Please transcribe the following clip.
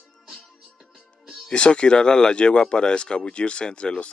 Hizo girar a la yegua para escabullirse entre los